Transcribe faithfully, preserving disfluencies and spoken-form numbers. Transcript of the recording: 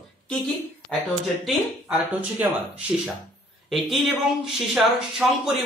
কি কি? একটা হচ্ছে টিন আর একটা হচ্ছে কি আমার সীসা। এই টিন এবং সীসার সংকরী।